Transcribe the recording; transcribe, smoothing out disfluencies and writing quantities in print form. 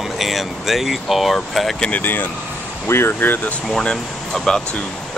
And they are packing it in. We are here this morning about to